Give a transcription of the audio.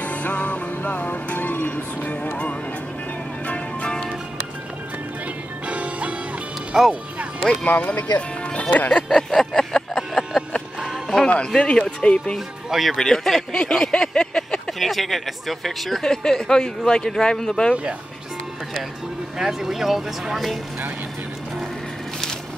Summer love made us one. Oh, wait, Mom, let me get... Hold on. Hold on. I'm videotaping. Oh, you're videotaping? Oh. Can you take a still picture? Oh, you like you're driving the boat? Yeah, just pretend. Mazzy, will you hold this for me? Now you do.